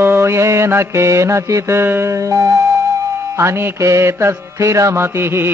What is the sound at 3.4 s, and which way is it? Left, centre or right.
Mantra, right.